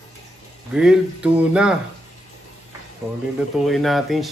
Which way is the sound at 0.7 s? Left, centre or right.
Centre.